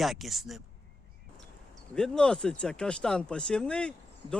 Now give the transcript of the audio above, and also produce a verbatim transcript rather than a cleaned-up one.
Якісним. Відноситься каштан посівний до